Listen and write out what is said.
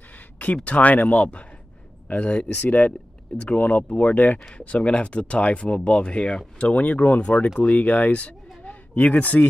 Keep tying them up. As I see that it's growing upward there, so I'm gonna have to tie from above here. So when you're growing vertically, guys, you can see.